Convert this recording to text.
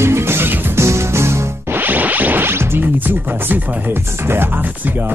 Die Super Super Hits der 80er.